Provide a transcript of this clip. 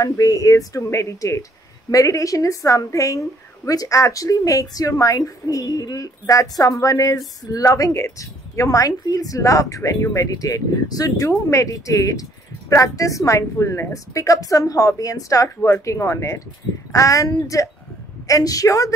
Way is to meditate. Meditation is something which actually makes your mind feel that someone is loving it. Your mind feels loved when you meditate. So do meditate, practice mindfulness, pick up some hobby and start working on it, and ensure